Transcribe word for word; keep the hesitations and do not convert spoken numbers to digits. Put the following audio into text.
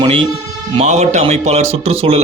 மணி, மாவட்ட அமைப்பாளர் சுற்றுச்சூழல்.